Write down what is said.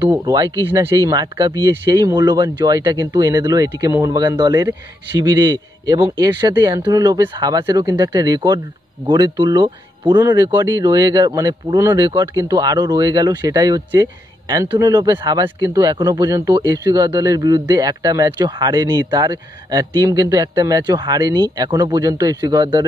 তো রয় কৃষ্ণা সেই মাঠ কাঁপিয়ে সেই মূল্যবান জয়টা কিন্তু এনে দিল এটিকে মোহনবাগান দলের শিবিরে। এবং এর সাথে অ্যান্থনি লোপেস হাবাসেরও কিন্তু একটা রেকর্ড গড়ে তুললো। পুরনো রেকর্ডই রয়ে গেল, মানে পুরনো রেকর্ড কিন্তু আরও রয়ে গেল, সেটাই হচ্ছে অ্যান্থনি লোপেস হাবাস কিন্তু এখনও পর্যন্ত এফসি গোয়া দলের বিরুদ্ধে একটা ম্যাচও হারেনি। তার টিম কিন্তু একটা ম্যাচও হারেনি এখনও পর্যন্ত এফসি গোয়া দলের।